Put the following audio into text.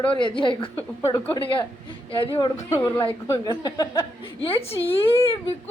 ಎದಿ ಹಾಕೊ ಹೊಡ್ಕೊಂಡಿಗ, ಎದಿ ಹೊಡ್ಕೊಂಡು ಉರ್ಲ ಹಾಕೊಂಗ. ಏ ಚೀ ಬಿಕ್ಕು.